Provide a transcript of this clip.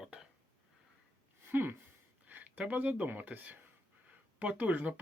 Треба задуматись. Потужно.